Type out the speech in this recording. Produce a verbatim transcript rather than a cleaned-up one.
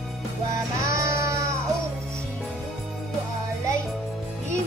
Wa ma ursilu alaihim.